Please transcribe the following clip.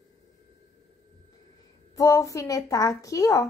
Vou alfinetar aqui, ó.